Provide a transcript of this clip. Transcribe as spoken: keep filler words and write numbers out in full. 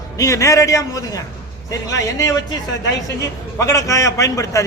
நீங்கள் நேரடியாக மோதுங்க, சரிங்களா? என்னைய வச்சு ச- தயவு செஞ்சு பகடக்காயாக பயன்படுத்தாதீங்க.